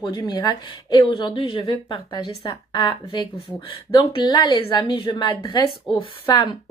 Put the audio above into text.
Produit miracle et aujourd'hui je vais partager ça avec vous. Donc là les amis, je m'adresse aux femmes.